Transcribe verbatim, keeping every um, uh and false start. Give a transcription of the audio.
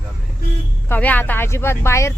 काव्या, आता अजिबात बाहेर.